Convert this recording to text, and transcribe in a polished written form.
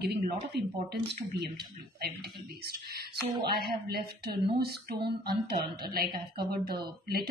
Giving a lot of importance to BMW iMedical based. So I have left no stone unturned. Like I have covered the latest.